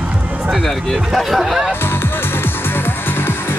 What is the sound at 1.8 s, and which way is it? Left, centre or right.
Music, left.